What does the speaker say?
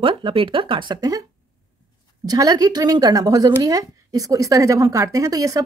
ऊपर लपेट कर काट सकते हैं। झालर की ट्रिमिंग करना बहुत ज़रूरी है। इसको इस तरह जब हम काटते हैं तो ये सब।